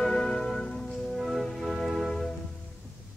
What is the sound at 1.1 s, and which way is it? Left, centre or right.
Music, centre.